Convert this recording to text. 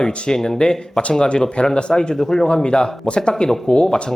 위치해 있는데 마찬가지로 베란다 사이즈도 훌륭합니다. 뭐 세탁기 놓고 마찬가지로.